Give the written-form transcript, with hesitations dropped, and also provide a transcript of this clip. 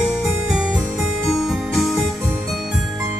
(no speech)